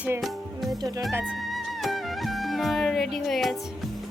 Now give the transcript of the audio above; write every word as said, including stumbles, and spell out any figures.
আমাদের টোটোর কাছে। আমার রেডি হয়ে গেছে।